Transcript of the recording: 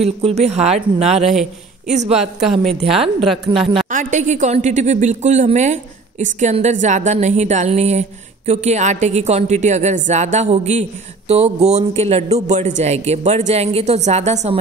बिल्कुल भी हार्ड ना रहे, इस बात का हमें ध्यान रखना है। आटे की क्वांटिटी भी बिल्कुल हमें इसके अंदर ज़्यादा नहीं डालनी है, क्योंकि आटे की क्वांटिटी अगर ज़्यादा होगी तो गोंद के लड्डू बढ़ जाएंगे, बढ़ जाएंगे तो ज़्यादा समय।